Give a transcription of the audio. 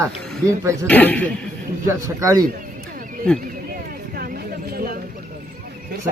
बिन पैशाचं औषध तुमच्या सकाळी.